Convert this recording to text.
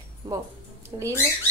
Bom, Lilo.